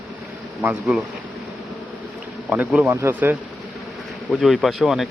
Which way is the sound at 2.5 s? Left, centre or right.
Centre.